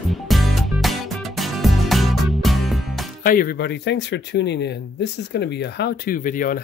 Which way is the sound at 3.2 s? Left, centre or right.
Left.